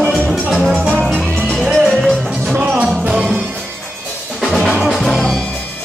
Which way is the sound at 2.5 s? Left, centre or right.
Centre.